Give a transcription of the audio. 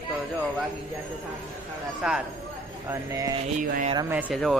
તો જો વાગી ગયા છે સાંજના 7:30 અને એ અહીંયા રમે છે. જો.